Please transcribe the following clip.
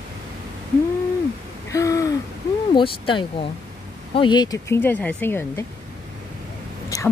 멋있다 이거. 얘 굉장히 잘생겼는데?